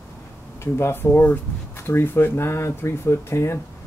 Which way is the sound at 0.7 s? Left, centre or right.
Left.